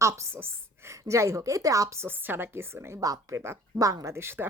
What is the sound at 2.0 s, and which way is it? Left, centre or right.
Speech, right.